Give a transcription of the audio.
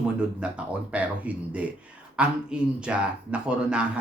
Sumunod na taon, pero hindi. Ang India, nakoronahan.